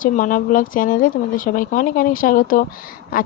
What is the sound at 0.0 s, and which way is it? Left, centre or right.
Speech, left.